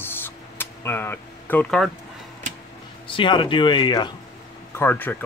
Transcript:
Code card. See how to do a card trick.